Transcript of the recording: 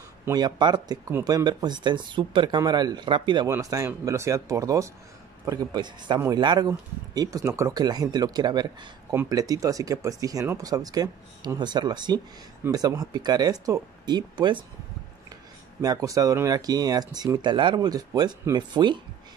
Muy aparte. Como pueden ver, pues está en super cámara rápida. Bueno, está en velocidad por 2, porque pues está muy largo y pues no creo que la gente lo quiera ver completito. Así que pues dije, no, pues sabes qué, vamos a hacerlo así. Empezamos a picar esto y pues me acosté a dormir aquí encima del árbol. Después me fui.